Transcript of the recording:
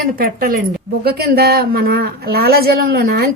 పెట్టాలండి. బుగ్గ కింద మన లాలాజలంలో నాని.